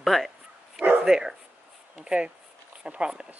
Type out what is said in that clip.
But it's there, okay? I promise.